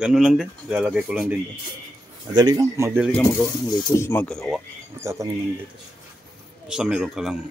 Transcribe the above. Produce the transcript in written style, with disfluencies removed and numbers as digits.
Ganun lang din. Lalagay ko lang din doon. Madali lang magawa ng lettuce. Magagawa. Magtatanim ng lettuce. Basta meron ka lang.